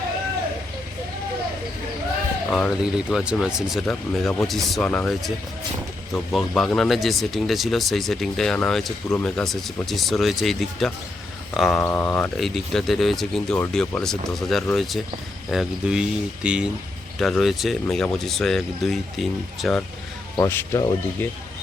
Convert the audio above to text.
আর এদিকে দেখতে পাচ্ছ machine set up mega 2500 আনা হয়েছে। তো বাগনানের যে সেটিংটা ছিল সেই সেটিংটাই আনা হয়েছে, পুরো মেগা 2500 রয়েছে এই দিকটা। আর এই দিকটাতে রয়েছে কিন্তু অডিও প্যালেসের 10,000 রয়েছে, 1 2 3টা রয়েছে মেগা 2500, 1 2 3 4 5টা ওদিকে।